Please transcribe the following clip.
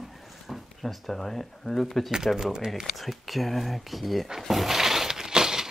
J'installerai le petit tableau électrique qui est.